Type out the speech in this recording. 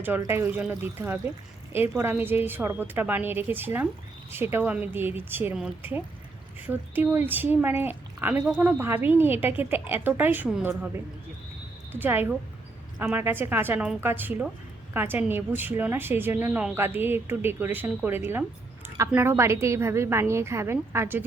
জলটাই ওই জন্য দিতে হবে। এরপর আমি যেই শরবতটা বানিয়ে রেখেছিলাম সেটাও আমি দিয়ে দিচ্ছি এর মধ্যে। সত্যি বলছি, মানে আমি কখনো ভাবিনি এটা খেতে এতটাই সুন্দর হবে। তো যাই হোক, আমার কাছে কাঁচা লঙ্কা ছিল, কাঁচা লেবু ছিল না, সেই জন্য লঙ্কা দিয়ে একটু ডেকোরেশন করে দিলাম। আপনারাও বাড়িতে এইভাবেই বানিয়ে খাবেন। আর যদি